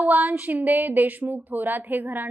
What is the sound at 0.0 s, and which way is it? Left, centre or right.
A woman's voice, right.